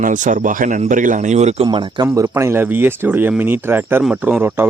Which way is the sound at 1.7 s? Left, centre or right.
Right.